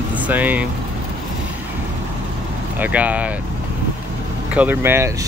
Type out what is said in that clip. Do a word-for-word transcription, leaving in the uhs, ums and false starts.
The same. I got color match.